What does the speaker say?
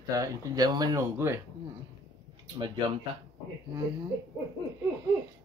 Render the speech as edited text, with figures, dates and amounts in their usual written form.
Ta, intindihan mo man Ilonggo eh. Majam ta.